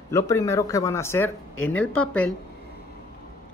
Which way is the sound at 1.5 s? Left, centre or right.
Left.